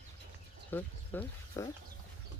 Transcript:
Huh? Huh? Huh?